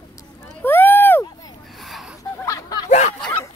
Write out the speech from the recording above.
Woo!